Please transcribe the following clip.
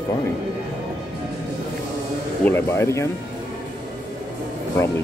Fine. Will I buy it again? Probably.